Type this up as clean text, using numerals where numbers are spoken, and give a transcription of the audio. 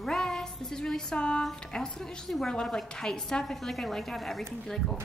Dress. This is really soft. I also don't usually wear a lot of like tight stuff. I feel like I like to have everything be like over.